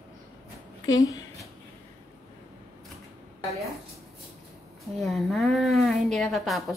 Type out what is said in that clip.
Okay. Ayan na. Hindi natatapos.